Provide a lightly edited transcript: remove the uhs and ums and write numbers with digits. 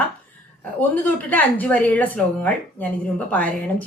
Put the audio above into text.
1 തൊട്ടിട്ട് 5 വരെയുള്ള ശ്ലോകങ്ങൾ ഞാൻ ഇതിനു മുമ്പ് പാരായണം.